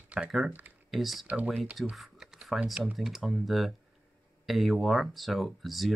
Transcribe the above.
Packer is a way to find something on the AUR. So